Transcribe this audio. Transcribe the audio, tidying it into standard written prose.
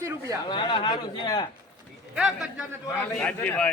રૂપિયા. 1084.